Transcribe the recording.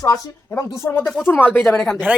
180 এবং 200-র মধ্যে প্রচুর মাল পেয়ে যাবেন এখান থেকে।